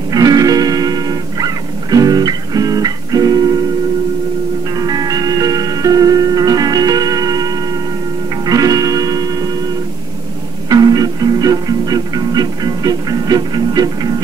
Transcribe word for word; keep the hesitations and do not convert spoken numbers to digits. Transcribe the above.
(no speech)